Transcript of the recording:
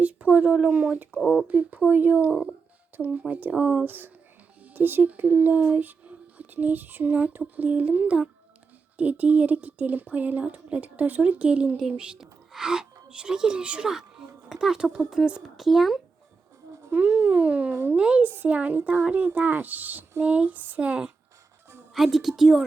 Biz para alamadık. Abi para. Tamam hadi al. Teşekkürler. Hadi neyse şunları toplayalım da. Dediği yere gidelim. Payalar topladıktan sonra gelin demişti. Heh, şura gelin şura. Ne kadar topladınız bakayım. Neyse yani idare eder. Neyse. Hadi gidiyoruz.